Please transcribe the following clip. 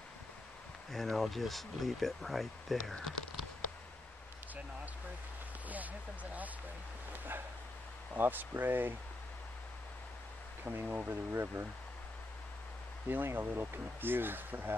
And I'll just leave it right there. Is that an osprey? Yeah, here comes an osprey. Osprey coming over the river. Feeling a little confused, perhaps.